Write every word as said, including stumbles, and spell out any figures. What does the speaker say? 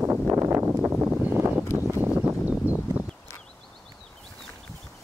(no speech)